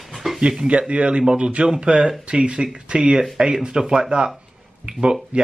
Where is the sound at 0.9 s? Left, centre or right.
Right.